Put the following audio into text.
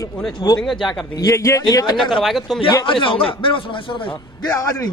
उन्हें छोड़ देंगे, जा कर देंगे। ये करवाएगा तुम ये आज ना होगा। मेरे बात सुनो भाई, ये आज नहीं।